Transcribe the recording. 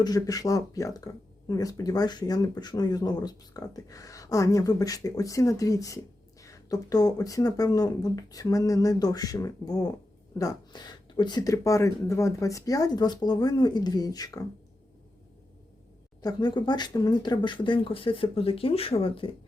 Вже пішла п'ятка. Ну, я сподіваюся, що я не почну її знову розпускати. А, ні, вибачте, оці на двійці. Тобто оці, напевно, будуть в мене найдовшими, бо, да, оці три пари 2,25, 2,5 і двієчка. Так, ну, як ви бачите, мені треба швиденько все це позакінчувати.